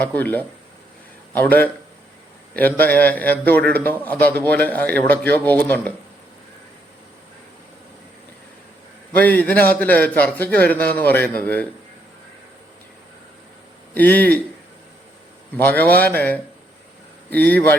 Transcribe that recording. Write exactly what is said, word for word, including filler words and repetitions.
കണക്കുമില്ല. അവിടെ എന്താ എന്ത് കൊണ്ടിടുന്നോ അത് അതുപോലെ എവിടൊക്കെയോ പോകുന്നുണ്ട്. അപ്പൊ ഇതിനകത്തിൽ ചർച്ചയ്ക്ക് വരുന്നതെന്ന് പറയുന്നത് ഈ ഭഗവാന് ഈ വഴി.